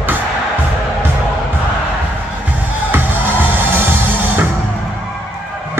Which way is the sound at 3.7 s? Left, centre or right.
Right.